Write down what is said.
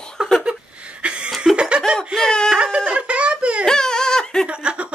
How did that happen?